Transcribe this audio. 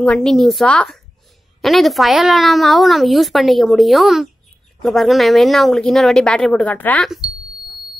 கண்டினியூஸாக. ஏன்னா இது ஃபயர் அலாரமாகவும் நம்ம யூஸ் பண்ணிக்க முடியும். இங்கே பாருங்கள், நான் வேணா உங்களுக்கு இன்னொரு வாட்டி பேட்டரி போட்டு காட்டுறேன்.